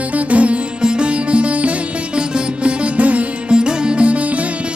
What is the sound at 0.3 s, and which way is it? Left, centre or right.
Music, right.